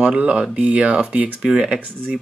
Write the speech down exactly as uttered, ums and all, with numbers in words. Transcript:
Model of the, uh, of the Xperia X Z.